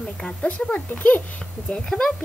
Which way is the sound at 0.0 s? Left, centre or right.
Left.